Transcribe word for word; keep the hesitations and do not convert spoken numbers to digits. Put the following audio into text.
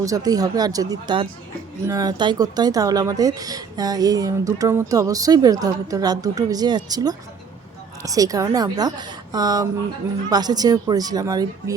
পৌঁছাতেই হবে। আর যদি তার তাই করতে হয় তাহলে আমাদের এই দুটোর মধ্যে অবশ্যই বেরোতে হবে। তো রাত দুটো বেজে যাচ্ছিলো, সেই কারণে আমরা বাসে চেপে পড়েছিলাম। আর এই।